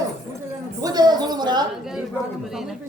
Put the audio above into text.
పూజ చూడుమురా.